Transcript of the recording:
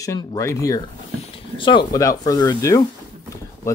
Right here. So without further ado, let's